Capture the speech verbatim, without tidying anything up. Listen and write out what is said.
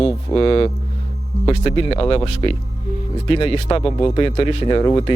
Був е, хоч стабільний, але важкий. Спільно із штабом було прийнято рішення робити.